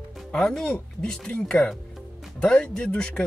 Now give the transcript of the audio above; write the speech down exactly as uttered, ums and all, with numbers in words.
А ну быстренько, дай дедушка.